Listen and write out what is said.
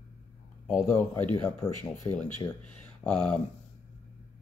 Although I do have personal feelings here.